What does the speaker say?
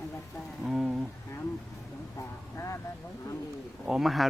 วัดป่า อ๋อ หามหลวงตา นั่นหลวงพี่ อ๋อมาหา